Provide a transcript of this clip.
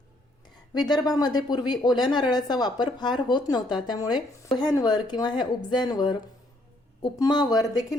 विदर्भामध्ये पूर्वी ओल्या नारळाचा वापर फार होत नव्हता, त्यामुळे पोह्यांवर किंवा ह्या उपज्यांवर, उपमावर देखील.